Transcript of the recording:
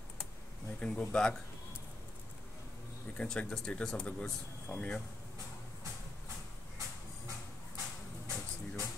Now you can go back. You can check the status of the goods from here. F0.